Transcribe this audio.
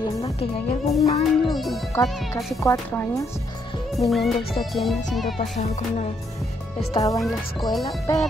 Tienda que ya llevo un año, casi 4 años viniendo a esta tienda. Siempre pasaba cuando estaba en la escuela, pero